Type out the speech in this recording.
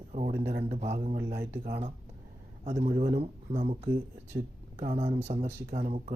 റോഡിന്റെ രണ്ട് ഭാഗങ്ങളിലായിട്ട് കാണാം. അത് മുഴുവനും നമുക്ക് കാണാനും സന്ദർശിക്കാനുമൊക്കെ.